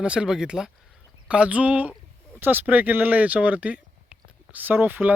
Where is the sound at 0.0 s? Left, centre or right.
Centre.